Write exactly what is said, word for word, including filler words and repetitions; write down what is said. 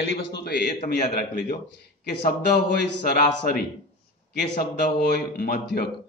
પહેલી વસ્તુ તો એ તમે યાદ રાખી લેજો કે શબ્દ હોય સરાસરી કે શબ્દ હોય મધ્યક.